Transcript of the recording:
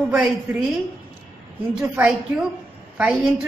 By 3 into 5 cube, 5 into